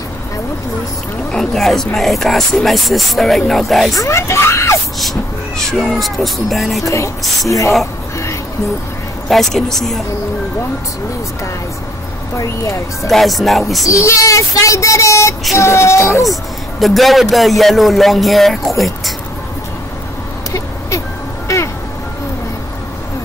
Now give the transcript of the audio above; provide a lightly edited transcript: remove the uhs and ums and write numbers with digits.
I won't lose. I won't lose. Guys, I can't see my sister right now, guys. She almost close to dying. I can't see her. No. Guys, can you see her? I won't lose, guys. For years. Guys, now we see. Yes, I did it! She did it, guys. The girl with the yellow long hair quit.